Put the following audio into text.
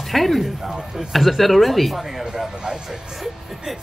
10, as I said already. Finding out about the Matrix.